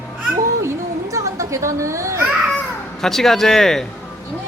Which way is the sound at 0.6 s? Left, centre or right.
Right.